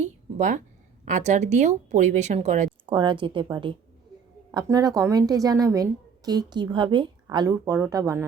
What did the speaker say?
বা আচার দিয়েও পরিবেশন করা যেতে পারে। আপনারা কমেন্টে জানাবেন কে কীভাবে আলুর পরোটা বানান।